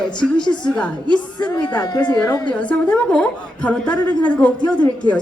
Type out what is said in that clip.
찍으실 수가 있습니다. 그래서 여러분들 연습 한번 해보고 바로 따르릉이라는 곡 띄워드릴게요.